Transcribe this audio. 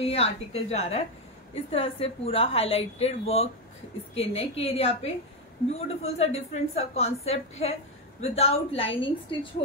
ये आर्टिकल जा रहा है। इस तरह से पूरा हाईलाइटेड वर्क इसके नेक एरिया पे, ब्यूटीफुल सा डिफरेंट सा कॉन्सेप्ट है, without lining stitch.